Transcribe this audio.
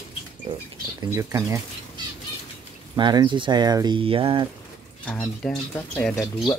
Yuk, kita tunjukkan ya. Kemarin sih saya lihat ada berapa ya? Ada dua.